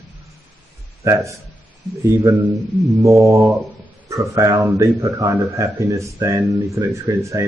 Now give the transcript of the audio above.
That's even more profound, deeper kind of happiness than you can experience, say,